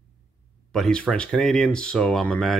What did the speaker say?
But he's French-Canadian, so I'm imagining